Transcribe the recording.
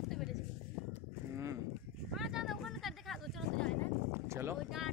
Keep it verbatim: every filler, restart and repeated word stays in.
বুঝতে পেরেছি। হুম। হ্যাঁ দাদা, ওখানকার দেখা চলো তো যায় না। চলো। ওইটা।